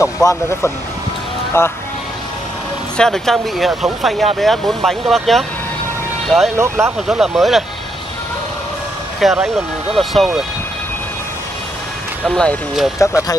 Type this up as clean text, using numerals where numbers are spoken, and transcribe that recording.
Tổng quan ra cái phần xe được trang bị hệ thống phanh ABS 4 bánh các bác nhé. Đấy, lốp láp còn rất là mới này, khe rãnh còn rất là sâu rồi. Năm này thì chắc là thay.